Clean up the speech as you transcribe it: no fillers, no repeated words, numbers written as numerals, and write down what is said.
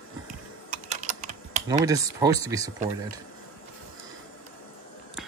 Normally this is supposed to be supported.